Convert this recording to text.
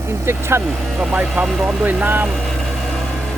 Injection ระบายความร้อนด้วยน้ำ